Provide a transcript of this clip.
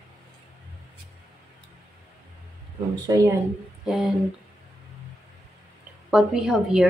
So, yan. And what we have here